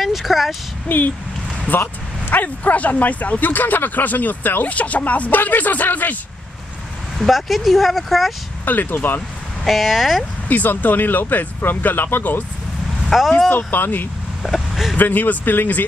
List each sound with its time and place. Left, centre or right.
0.0 s speech: centre
0.8 s speech: left
4.6 s speech: left
7.2 s speech: centre
8.6 s speech: left
9.7 s speech: centre
10.5 s speech: left
13.1 s speech: centre
13.5 s speech: left
14.4 s vehicle: centre
15.0 s speech: left